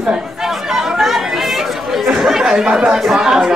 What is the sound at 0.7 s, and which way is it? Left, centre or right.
Chatter, centre.